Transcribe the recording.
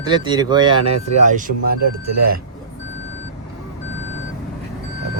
എത്തിയിരിക്കുകയാണ് ശ്രീ ആയുഷ്മാന്റെ അടുത്തല്ലേ.